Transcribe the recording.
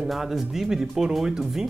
Jornadas, dividir por 8,